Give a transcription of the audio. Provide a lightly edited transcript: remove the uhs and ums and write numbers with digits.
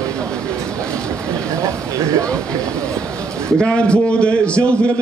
We gaan voor de zilveren.